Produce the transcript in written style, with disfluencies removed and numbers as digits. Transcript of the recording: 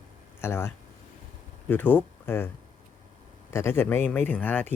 อะไรวะ YouTube เออ แต่ถ้าเกิดไม่ถึง 5 นาที